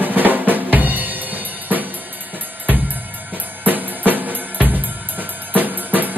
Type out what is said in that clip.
(no speech)